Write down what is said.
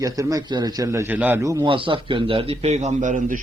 Getirmek üzere Celle Celaluhu muvazzaf gönderdi. Peygamberin.